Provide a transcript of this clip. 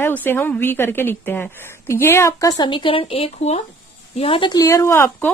है उसे हम v करके लिखते हैं। तो ये आपका समीकरण 1 हुआ। यहाँ तक क्लियर हुआ आपको?